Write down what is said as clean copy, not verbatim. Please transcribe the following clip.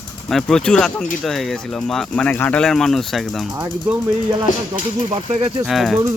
মানে প্রচুর আতঙ্কিত হয়ে গেছিল, মানে ঘাটালের মানুষ একদম। একদম এই এলাকার যতদূর বার্তা গেছে সব মানুষ।